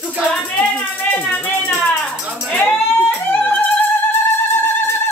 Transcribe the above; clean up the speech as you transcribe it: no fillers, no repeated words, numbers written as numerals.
Amena, amena, amena.